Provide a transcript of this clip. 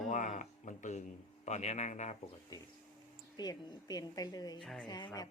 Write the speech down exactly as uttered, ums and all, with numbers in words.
ราะว่ามันตึงตอนนี้นั่งได้ปกติ เปลี่ยนเปลี่ยนไปเลย ใช่ครับ แบบ